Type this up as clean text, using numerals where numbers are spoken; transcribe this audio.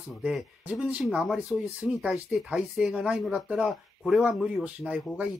ので、自分自身があまりそういう酢に対して耐性がないのだったら、これは無理をしない方がいい。